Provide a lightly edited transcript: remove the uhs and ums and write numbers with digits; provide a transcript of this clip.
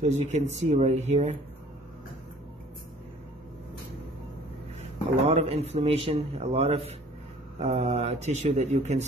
So as you can see right here, a lot of inflammation, a lot of tissue that you can